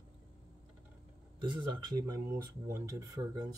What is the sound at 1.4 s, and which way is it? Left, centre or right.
Speech, centre.